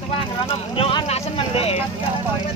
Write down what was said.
Ono benyokan nak seneng deh.